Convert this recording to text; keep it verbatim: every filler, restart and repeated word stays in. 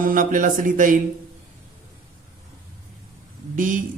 म्हणून आपल्याला असं लिहिता येईल, डी.